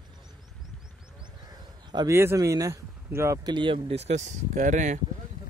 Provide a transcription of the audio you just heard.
अब ये ज़मीन है जो आपके लिए अब डिस्कस कर रहे हैं।